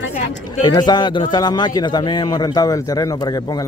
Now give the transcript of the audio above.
Y donde están las máquinas también hemos rentado el terreno para que pongan.